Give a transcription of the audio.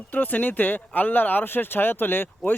শ্রেণীতে আল্লাহর আরশের ছায়াতলে ওই।